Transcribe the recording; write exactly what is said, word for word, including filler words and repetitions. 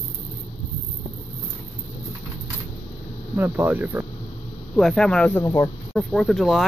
I'm gonna pause you for... Ooh, I found what I was looking for. For fourth of July.